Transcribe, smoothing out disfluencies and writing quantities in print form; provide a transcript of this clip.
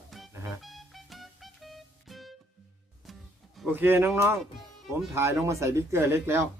นะฮะ โอเคน้องๆ ผมถ่ายลงมาใส่บีกเกอร์เล็กแล้ว